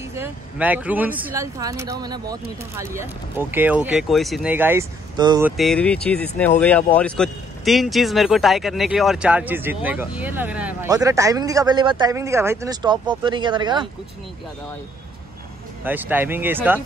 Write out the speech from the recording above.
मैक्रून्स। फिलहाल खा नहीं रहा हूँ, मैंने बहुत मीठा खा लिया है। ओके ओके, कोई सीन नहीं गाइस। तो वो 13वीं चीज़ इसने हो गई अब, और इसको 3 चीज़ मेरे को ट्राई करने के लिए और 4 चीज़ जीतने का। ये लग रहा है भाई। और तेरा टाइमिंग दिखा, पहले बात टाइमिंग दिखा भाई, तूने स्टॉप वॉप तो नहीं किया था? नहीं, कुछ नहीं किया था भाई। भाई टाइमिंग है इसका।